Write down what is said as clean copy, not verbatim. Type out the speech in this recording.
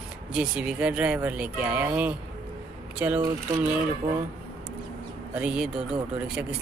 JCB का driver लेके आया है। चलो तुम यहीं रुको। अरे ये दो दो ऑटो रिक्शा किस।